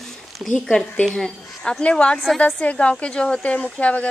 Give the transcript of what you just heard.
भी करते हैं। अपने वार्ड सदस्य गांव के जो होते हैं, मुखिया वगैरह।